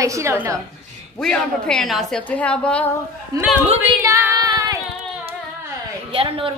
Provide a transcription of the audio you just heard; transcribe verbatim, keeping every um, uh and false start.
She don't know. We are preparing ourselves to have a movie night. Y'all don't know what.